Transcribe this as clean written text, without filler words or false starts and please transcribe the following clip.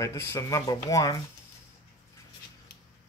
This is the number 1.